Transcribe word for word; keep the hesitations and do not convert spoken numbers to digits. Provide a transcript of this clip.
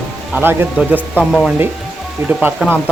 అలాగే ధ్వజస్తంభం అండి. ఇటు పక్కన అంతా.